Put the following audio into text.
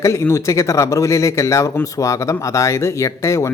ഇന്ന് ഉച്ചയ്ക്കത്തെ റബ്ബർ വിലയിലേക്ക് എല്ലാവർക്കും സ്വാഗതം. അതായത് 8.